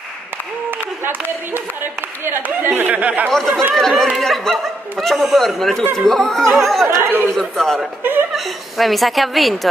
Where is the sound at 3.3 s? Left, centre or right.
Centre.